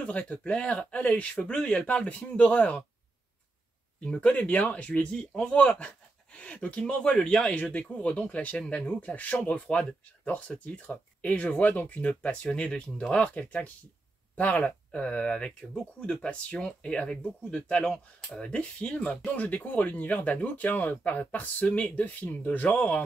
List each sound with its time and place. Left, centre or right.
0.0 s speech: centre
4.0 s speech: centre